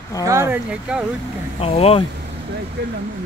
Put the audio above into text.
Kare neka hutke. Avay.